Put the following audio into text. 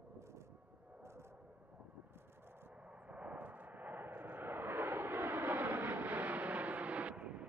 (no speech)